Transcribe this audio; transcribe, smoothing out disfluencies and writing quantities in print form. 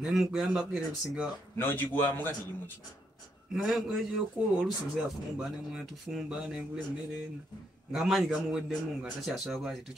Nemugambako era ebisinga. N'ogigwamu nga mirimu ki? Ekyokuba oluusi nze afumba, nemwetufumba, nengula emmere, ng'amaanyi gamuweddemu nga takyasobola kukola kintu.